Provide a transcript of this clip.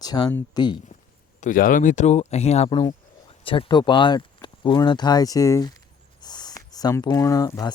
તો ચાલો મિત્રો, અહીં આપણું છઠ્ઠો પાઠ પૂર્ણ થાય છે. સંપૂર્ણ.